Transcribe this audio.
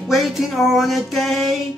Waiting on a day.